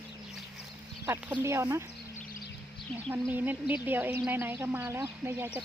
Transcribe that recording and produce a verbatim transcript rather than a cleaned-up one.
ตัดคนเดียวนะ เนี่ยมันมีนิดนิดเดียวเองไหนๆก็มาแล้วเดี๋ยวยายจะ